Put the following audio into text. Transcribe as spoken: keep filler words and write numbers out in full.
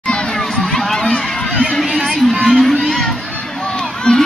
Strawberries and flowers. Has anybody seen the Bee movie?